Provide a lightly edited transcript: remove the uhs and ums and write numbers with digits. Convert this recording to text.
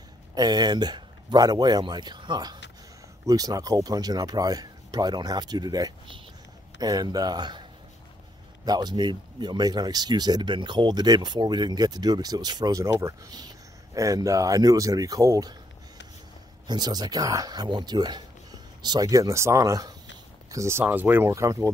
And right away, I'm like, huh, Luke's not cold plunging. I probably don't have to today. And that was me, making an excuse. It had been cold the day before. We didn't get to do it because it was frozen over. And I knew it was going to be cold. And so I was like, I won't do it. So I get in the sauna because the sauna is way more comfortable.